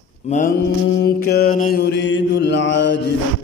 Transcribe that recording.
من كان يريد العاجلة.